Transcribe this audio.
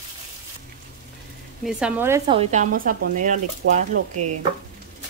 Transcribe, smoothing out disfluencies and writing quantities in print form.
Mis amores, ahorita vamos a poner a licuar lo que